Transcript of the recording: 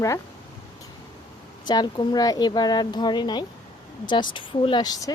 চাল কুমড়া এবার আর ধরে নাই, জাস্ট ফুল আসছে।